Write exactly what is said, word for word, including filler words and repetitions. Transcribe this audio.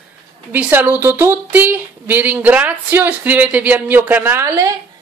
Vi saluto tutti, vi ringrazio, iscrivetevi al mio canale.